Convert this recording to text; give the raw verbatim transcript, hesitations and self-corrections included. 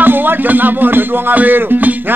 Wacho na mondo duong' awero.